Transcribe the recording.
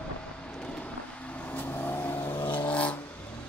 (no speech)